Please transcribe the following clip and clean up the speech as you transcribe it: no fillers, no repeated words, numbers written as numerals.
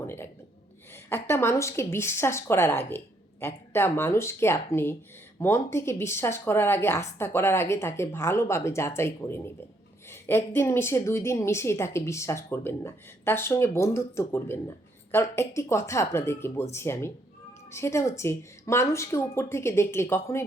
মনে রাখবেন, একটা মানুষকে বিশ্বাস করার আগে, একটা মানুষকে আপনি মন থেকে বিশ্বাস করার আগে, আস্থা করার আগে তাকে ভালোভাবে যাচাই করে নেবেন। একদিন মিশে দুই দিন মিশেই তাকে বিশ্বাস করবেন না, তার সঙ্গে বন্ধুত্ব করবেন না। কারণ একটি কথা আপনাদেরকে বলছি আমি, সেটা হচ্ছে মানুষকে উপর থেকে দেখলে কখনোই।